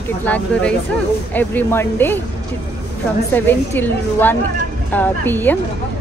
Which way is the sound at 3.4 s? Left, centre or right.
Centre.